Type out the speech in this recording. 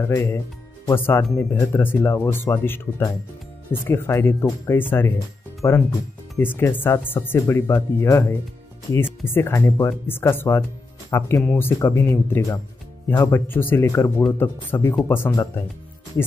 रहे हैं वह स्वाद में बेहद रसीला और स्वादिष्ट होता है। इसके फ़ायदे तो कई सारे हैं, परंतु इसके साथ सबसे बड़ी बात यह है कि इसे खाने पर इसका स्वाद आपके मुंह से कभी नहीं उतरेगा। यह बच्चों से लेकर बूढ़ों तक सभी को पसंद आता है। इस।